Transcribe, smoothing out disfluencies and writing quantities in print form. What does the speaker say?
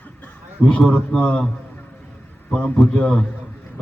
विश्वरत्न परमपूज्य.